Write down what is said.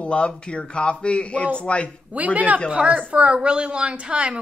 Love to your coffee. Well, it's like we've been apart for a really long time.